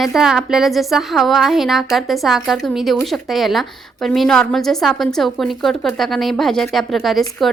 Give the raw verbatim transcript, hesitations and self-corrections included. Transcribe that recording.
आता आपल्याला जसा हवा आहे ना आकार तसा आकार तुम्ही देऊ शकता याला, पण मी नॉर्मल जसं आपण चौकोनी कट करता का नाही भाज्या त्या प्रकारेच कट.